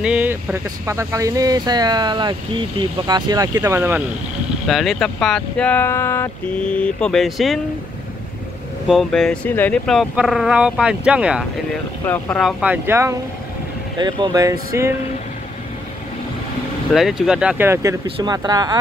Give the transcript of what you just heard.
Ini berkesempatan kali ini saya lagi di Bekasi lagi teman-teman. Nah ini tepatnya di pom bensin. Pom bensin. Nah ini flyover Rawapanjang ya. Ini flyover Rawapanjang dari pom bensin. Nah ini juga ada agen-agen bis Sumatera.